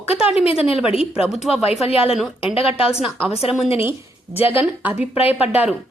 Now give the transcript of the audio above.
ఒక్కతాటి మీద నిలబడి ప్రభుత్వ వైఫల్యాలను ఎండగట్టాల్సిన అవసరముందని జగన్ అభిప్రాయపడ్డారు.